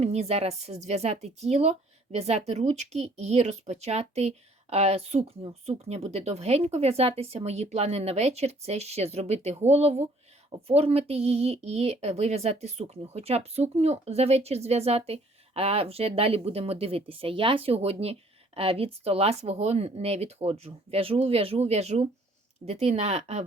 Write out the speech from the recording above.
Мені зараз зв'язати тіло, в'язати ручки і розпочати сукню. Сукня буде довгенько в'язатися. Мої плани на вечір – це ще зробити голову, оформити її і вив'язати сукню. Хоча б сукню за вечір зв'язати, а вже далі будемо дивитися. Я сьогодні від стола свого не відходжу. В'яжу, в'яжу, в'яжу. Дитина